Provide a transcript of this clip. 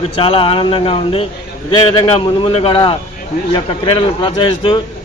చాలా ఆనందంగా ఉంది. ఇదే విధంగా ముందు ముందు కూడా ఈ యొక్క క్రీడలను ప్రోత్సహిస్తూ.